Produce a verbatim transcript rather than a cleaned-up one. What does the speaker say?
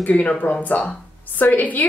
Laguna bronzer. So if you